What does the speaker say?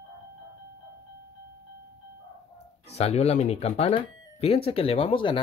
Salió la mini campana. Fíjense que le vamos ganando.